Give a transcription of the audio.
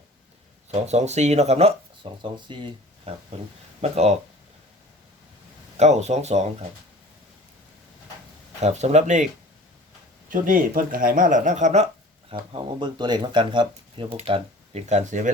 224เนาะครับเนาะ224ครับเพิ่นมันก็ออก922ครับ ครับสำหรับเลข ชุดนี้เพิ่นก็ให้มาแล้วนะครับเนาะครับเฮามาเบิ่งตัวเลขนำกันครับเพื่อบ่การเป็นการเสียเว